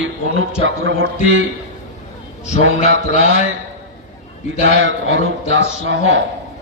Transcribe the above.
অনুপ চক্রবর্তী, সোমনাথ রায়, বিধায়ক অরূপ দাস সহ।